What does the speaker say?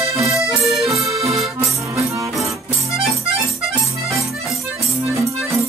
(no speech)